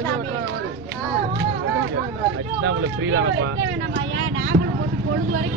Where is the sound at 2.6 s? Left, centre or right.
Right.